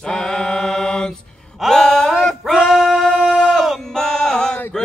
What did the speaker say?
Sounds I from my